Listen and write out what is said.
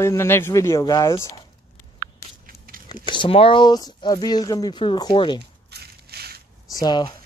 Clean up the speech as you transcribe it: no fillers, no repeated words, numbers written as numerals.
In the next video, guys. Tomorrow's video is going to be pre-recording. So.